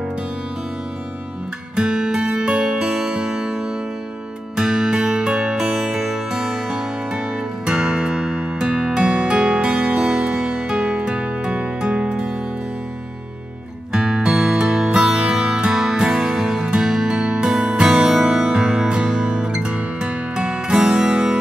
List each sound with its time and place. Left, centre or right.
1.8 s music: centre
13.9 s music: centre